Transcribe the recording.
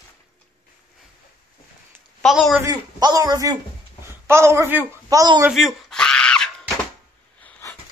Bottle review, bottle review, bottle review, bottle review. Ah!